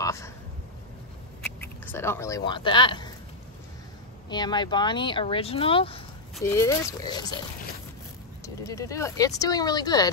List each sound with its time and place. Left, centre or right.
0.0 s a sound: centre
1.4 s speech: centre
4.3 s speech: centre
8.6 s speech: centre